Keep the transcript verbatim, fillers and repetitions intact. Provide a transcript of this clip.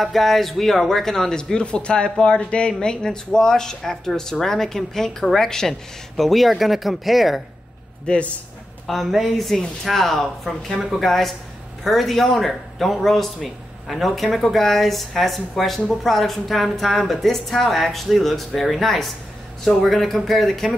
Guys, we are working on this beautiful Type R today, maintenance wash after a ceramic and paint correction. But we are gonna compare this amazing towel from Chemical Guys per the owner. Don't roast me. I know Chemical Guys has some questionable products from time to time, but this towel actually looks very nice. So we're gonna compare the Chemical